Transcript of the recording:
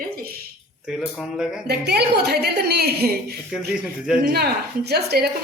বুঝেছিস? তেলও কম লাগে। দেখ তেল কোথায়, তেল তো নেই। তেল দিস নি তো, যাই। না, জাস্ট এরকম।